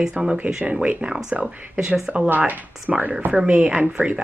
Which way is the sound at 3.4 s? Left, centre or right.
Right.